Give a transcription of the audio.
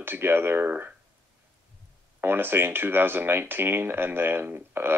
Together, I want to say in 2019, and then